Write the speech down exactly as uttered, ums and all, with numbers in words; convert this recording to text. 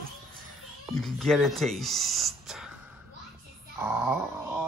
You can get a taste. Oh.